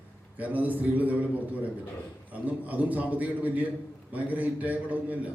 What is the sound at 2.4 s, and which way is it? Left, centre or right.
A man's voice, right.